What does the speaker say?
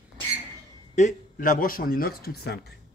Et la broche en inox toute simple.